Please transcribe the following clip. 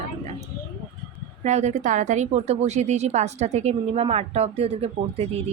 প্রায় ওদেরকে তাড়াতাড়ি পড়তে বসিয়ে দিয়েছি, 5টা থেকে মিনিমাম 8টা অবধি ওদেরকে পড়তে দিয়ে দিই।